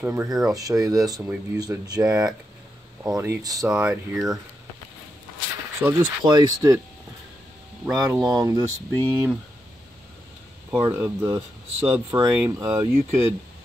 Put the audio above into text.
Remember here, I'll show you this, and we've used a jack on each side here. So I've just placed it right along this beam part of the subframe. You could